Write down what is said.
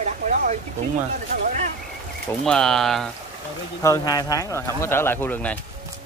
Cũng hơn 2 tháng rồi không có trở lại khu rừng này.